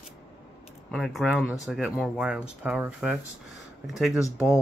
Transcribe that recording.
When I ground this, I get more wireless power effects. I can take this ball.